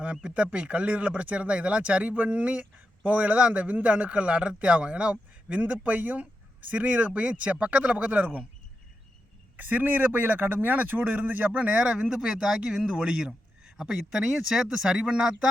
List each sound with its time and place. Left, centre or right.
0.2 s speech: centre
9.6 s speech: right; by 15.4 s centre